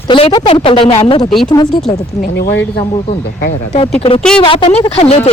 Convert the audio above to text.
तुला येतात ना, पलटाने आणलं होतं ते, इथूनच घेतलं होतं तिने. आणि वाईट जांभूळ कोणतं काय राहतं? त्या तिकडे ते आपण नाही का खाल्ले होते.